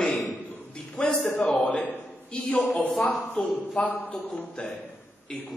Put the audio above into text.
Di queste parole, io ho fatto un patto con te e con